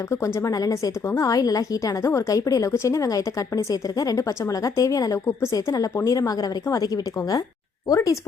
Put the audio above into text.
அளவுக்கு கொஞ்சமாக நல்லெண்ணெய் சேர்த்துக்கோங்க. ஆயில் நல்லா ஹீட் ஆனதும் ஒரு கைப்பிடி அளவுக்கு சின்ன வெங்காயத்தை கட் பண்ணி சேர்த்துருக்கேன். 2 பச்சை மிளகா, தேவையான அளவுக்கு உப்பு சேர்த்து நல்லா பொன்னிறமாகிற வரைக்கும் வதக்கி விட்டுக்கோங்க. ஒரு டீஸ்பூன்.